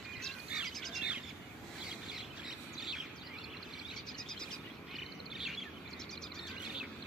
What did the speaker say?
(no speech)